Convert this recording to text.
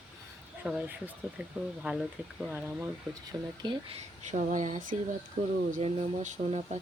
সবাই সুস্থ থেকো, ভালো থেকো, আর আমার গোচু সোনাকে সবাই আশীর্বাদ করো যেন আমার সোনা পাখি।